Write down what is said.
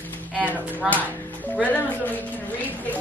and rhyme. Rhythm is when we can read.